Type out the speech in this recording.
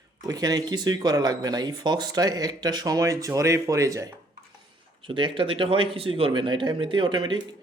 ওইখানে কিছুই করা লাগবে না। এই ফক্সটা একটা সময় ঝরে পড়ে যায়, শুধু একটা দুইটা হয়, কিছুই করবে না, এটা এমনিতেই অটোমেটিক।